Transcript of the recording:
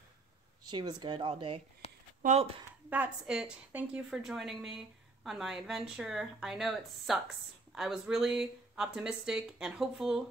She was good all day. Well, that's it. Thank you for joining me on my adventure. I know it sucks. I was really optimistic and hopeful.